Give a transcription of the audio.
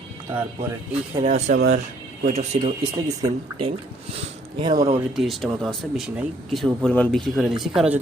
তারপরে এইখানে আছে আমার কয়টক্সিডো snake skin tank, এখানে মোটামুটি 30টা মতো আছে, বেশি নাই, কিছু পরিমাণ বিক্রি করে দিয়েছি। কারো যদি